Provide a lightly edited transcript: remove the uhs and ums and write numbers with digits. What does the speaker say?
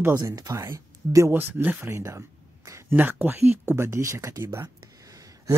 2005 there was referendum, na kwa hii kubadilisha katiba.